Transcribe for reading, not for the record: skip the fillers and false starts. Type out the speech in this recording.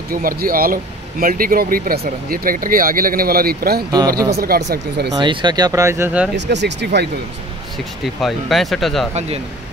जो मर्जी आल multi crop reaper है सर, ये ट्रैक्टर के आगे लगने वाला रीपर है, जो मर्जी फसल काट सकते हो सर। हाँ, इसका क्या प्राइस है सर? इसका 65,000। 65, 65,000। हाँ जी, हाँ जी।